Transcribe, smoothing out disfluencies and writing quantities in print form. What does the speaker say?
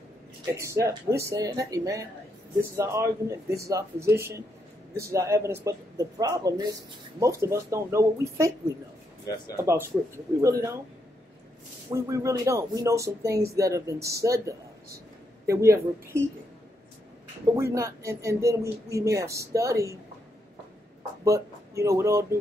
Except we're saying, hey, man, this is our argument, this is our position, this is our evidence. But the problem is most of us don't know what we think we know Yes, sir. About Scripture. We really don't. We really don't. We know some things that have been said to us that we have repeated, but we've not, and then we may have studied, but, you know, with all due